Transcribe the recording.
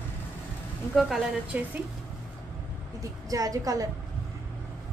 ఇంకో కలర్ వచ్చేసి ఇది జాజి కలర్.